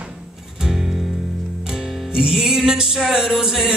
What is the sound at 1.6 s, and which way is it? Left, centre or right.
Music, centre.